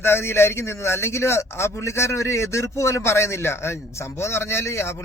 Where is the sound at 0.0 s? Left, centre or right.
Left.